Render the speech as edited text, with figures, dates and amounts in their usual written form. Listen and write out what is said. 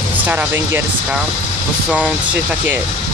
Stara Węgierska, bo są trzy takie.